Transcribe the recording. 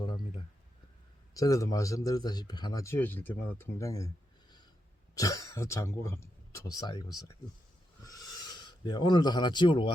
합니다. 전에도 말씀드렸다시피 하나 지어질 때마다 통장에 잔고가 또 쌓이고 쌓이고. 예, 오늘도 하나 지우러.